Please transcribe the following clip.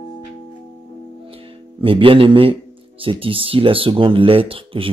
Mes bien-aimés, c'est ici la seconde lettre que je